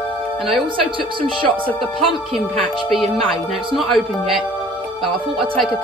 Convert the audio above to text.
And I also took some shots of the pumpkin patch being made. Now, it's not open yet, but I thought I'd take a